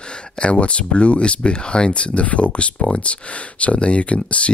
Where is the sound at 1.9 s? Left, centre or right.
Left.